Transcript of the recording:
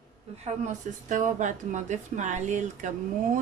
الحمص استوى بعد ما ضفنا عليه الكمون.